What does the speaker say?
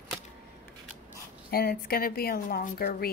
And it's going to be a longer read.